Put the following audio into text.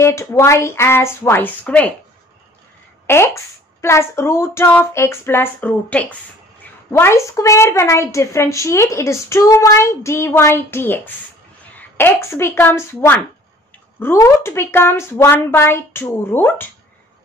Y as y square. X plus root of x plus root x. Y square, when I differentiate, it is 2y dy dx. X becomes 1. Root becomes 1 by 2 root.